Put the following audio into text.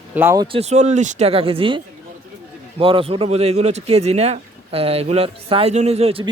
লাউ হচ্ছে 40 টাকা কেজি, বড় ছোটো বোঝা। এগুলো হচ্ছে কেজি না, এগুলোর সাইজ অনুযায়ী হচ্ছে।